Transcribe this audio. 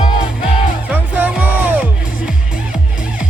정성우!